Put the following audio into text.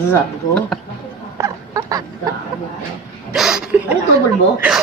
Sabi ko. Ano to, bulbo?